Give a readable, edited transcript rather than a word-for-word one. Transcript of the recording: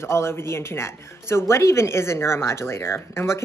All over the internet. So what even is a neuromodulator and what can